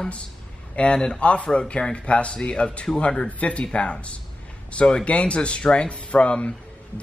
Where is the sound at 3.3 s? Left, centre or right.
Left.